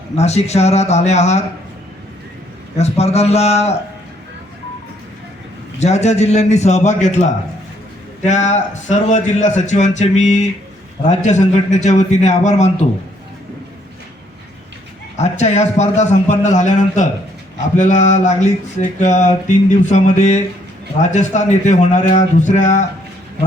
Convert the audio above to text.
नाशिक शहरात आले आहात. या स्पर्धांना ज्या ज्या जिल्ह्यांनी सहभाग घेतला त्या सर्व जिल्हा सचिवांचे मी राज्य संघटनेच्या वतीने आभार मानतो. आजच्या या स्पर्धा संपन्न झाल्यानंतर आपल्याला लागलीच एक 3 दिवसामध्ये राजस्थान येथे होणाऱ्या दुसऱ्या.